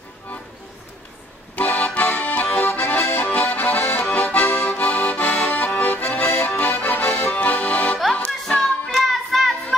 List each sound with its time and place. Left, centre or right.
1.5 s music: left
2.0 s accordion: left
8.2 s music: centre
8.9 s child singing: centre